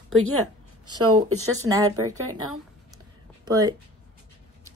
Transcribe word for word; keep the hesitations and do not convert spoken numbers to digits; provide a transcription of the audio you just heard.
But yeah, so it's just an ad break right now, but.